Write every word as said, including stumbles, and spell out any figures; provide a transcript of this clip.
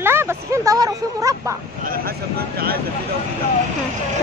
بس في مدور وفي مربع. على حسب ما انت عايزه كده وكده.